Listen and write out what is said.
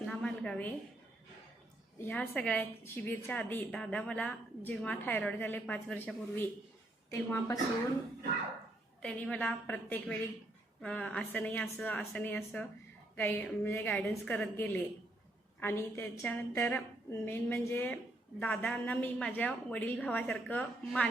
ना मालगावे. ह्या सगळ्या शिबिरच्या आधी दादा मला जेव्हा थायरॉईड झाले 5 वर्षापूर्वी, तेव्हापासून त्यांनी मला प्रत्येक वेळी असं नाही असं, असं नाही असं म्हणजे गायडन्स करत गेले. आणि त्याच्यानंतर मेन म्हणजे दादांना मी माझ्या वडील भावासारखं.